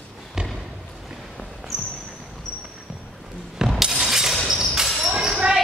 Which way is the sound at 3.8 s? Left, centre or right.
Centre.